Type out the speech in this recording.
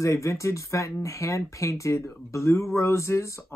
This is a vintage Fenton hand-painted blue roses.